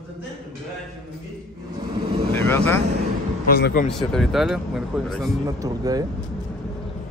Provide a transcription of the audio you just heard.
Ребята, познакомьтесь, это Виталий. Мы находимся на Тургае.